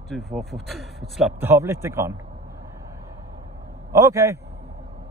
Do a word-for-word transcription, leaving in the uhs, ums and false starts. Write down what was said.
Du får fått, fått slappet av lite grann. Ok.